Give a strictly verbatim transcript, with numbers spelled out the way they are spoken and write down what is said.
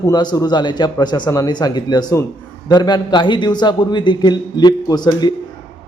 पुन्हा सुरू झाल्याच्या प्रशासनाने सांगितले असून दरम्यान काही दिवसापूर्वी देखील लिफ्ट कोसळली.